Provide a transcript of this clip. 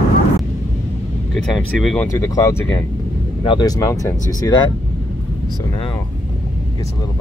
Good time. See, we're going through the clouds again. Now there's mountains. You see that? So now it gets a little